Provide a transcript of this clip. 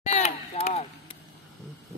4।